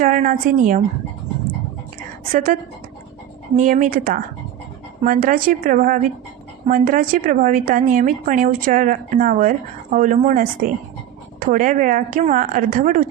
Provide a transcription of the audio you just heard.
उच्चारणाचे नियम. सतत नियमितता. मंत्राची प्रभाविता नियमितपणे उच्चारणावर अवलंबून असते. थोड्या वेळा किंवा अर्धवट.